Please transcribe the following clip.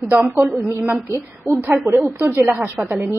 দমকল ইমামকে উদ্ধার করে উত্তর জেলা হাসপাতালে নিয়ে।